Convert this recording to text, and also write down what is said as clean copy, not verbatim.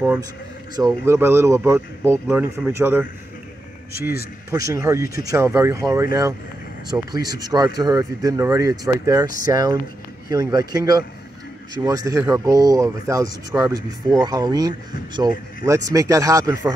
So little by little, we're both learning from each other. She's pushing her YouTube channel very hard right now. So please subscribe to her if you didn't already. It's right there, Sound Healing Vikinga. She wants to hit her goal of 1,000 subscribers before Halloween. So let's make that happen for her.